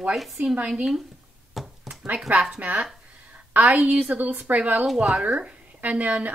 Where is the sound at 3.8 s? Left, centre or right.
Right.